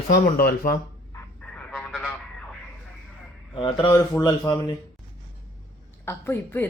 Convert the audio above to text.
അൽഫാം ഉണ്ടോ? അൽഫാം എത്ര ഒരു ഫുൾ അൽഫാമിന്? അപ്പൊ ഇപ്പൊ.